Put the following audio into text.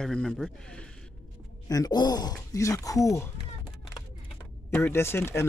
I remember. And oh, these are cool. Iridescent and